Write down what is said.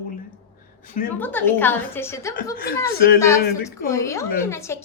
Ne Bu da bir kahve çeşidi. Bu birazcık daha Söyleyemedik. süt koyuyor. Evet. Yine.